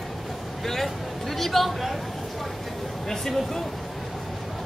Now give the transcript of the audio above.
Le Liban. Merci beaucoup.